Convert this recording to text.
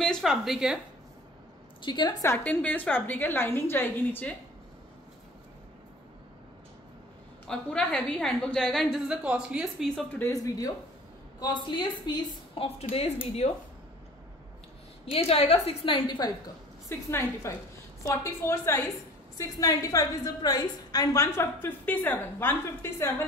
Based fabric है, ठीक है ना, satin based fabric है, लाइनिंग जाएगी नीचे और पूरा हैवी हैंडवर्क जाएगा। And this is the costliest piece of today's video, costliest piece of today's video. ये जाएगा 695 का, 695, 44 size, 695 is the price and 157।